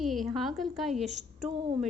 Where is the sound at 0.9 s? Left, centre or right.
Right.